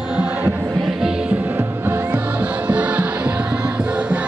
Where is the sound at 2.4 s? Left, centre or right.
Centre.